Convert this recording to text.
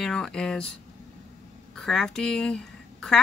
Channel is Crafty.